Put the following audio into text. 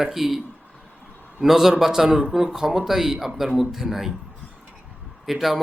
নাকি নজর বাঁচানোর কোনো ক্ষমতাই আপনার মধ্যে নাই? এটা।